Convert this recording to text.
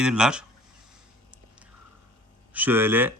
Gelirler. Şöyle.